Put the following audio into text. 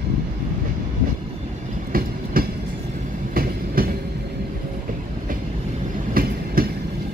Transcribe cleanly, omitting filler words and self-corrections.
(no speech)